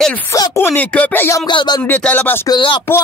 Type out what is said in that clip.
E l fè konnen ke peyi a, m pral ban nou detay la paske rapò.